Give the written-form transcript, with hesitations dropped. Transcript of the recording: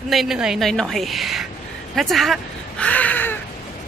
เหนื่อยๆหน่อยๆนะจ๊ะ